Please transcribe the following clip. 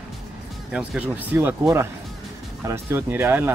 Я вам скажу, сила кора растет нереально.